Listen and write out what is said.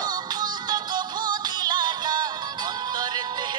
ফুল তো কভু দিলা না অন্তরেতে।